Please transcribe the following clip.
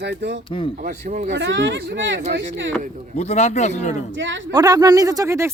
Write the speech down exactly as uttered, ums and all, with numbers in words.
যাইতো, আবার শিমল গাছ ছিল, শিমল গাছ এসে নিয়ে যাইতো। ভূতের আড্ডা ছিল এটার মধ্যে। ওটা আপনার নিজের চোখে।